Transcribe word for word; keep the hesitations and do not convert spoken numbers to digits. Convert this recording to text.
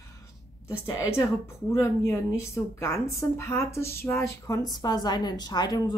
Dass der ältere Bruder mir nicht so ganz sympathisch war. Ich konnte zwar seine Entscheidung so